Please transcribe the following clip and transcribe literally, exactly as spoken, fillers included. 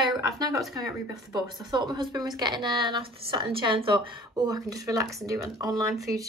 So I've now got to go and get Ruby off the bus. I thought my husband was getting her, and I sat in the chair and thought, oh, I can just relax and do an online food.